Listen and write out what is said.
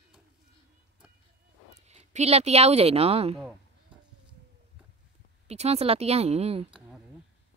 फिर लतियाऊ जाई ना। तो पीछा से लतिया ही। हाँ रे।